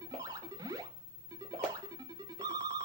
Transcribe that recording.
(no speech)